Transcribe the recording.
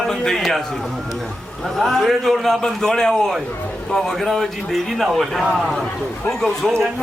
બંધ થઈ ગયા છે. જો એ દોર ના બંધ દોડ્યા હોય તો આ વગરાવજી ડેરી ના હોય. હું કહું છું.